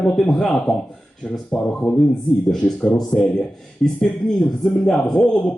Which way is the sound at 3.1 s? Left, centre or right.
Centre.